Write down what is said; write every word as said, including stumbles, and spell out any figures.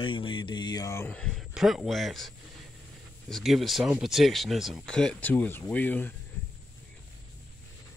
Mainly the um, prep wax is give it some protection and some cut to as well.